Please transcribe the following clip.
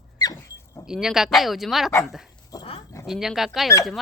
인형 가까이 오지 마라 한다. 인형 가까이 오지 마.